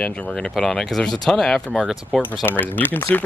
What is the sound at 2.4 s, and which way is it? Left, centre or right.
Speech, left.